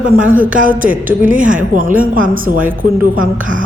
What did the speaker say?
ประมาณคือ 97 จูบิลี่หายห่วงเรื่องความสวย คุณดูความขาว